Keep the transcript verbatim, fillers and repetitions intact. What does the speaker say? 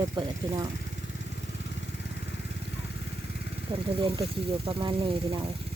เปิดพี่น้อง ต้นทุเรียนก็สิอยู่ประมาณนี้พี่น้องเอ้ย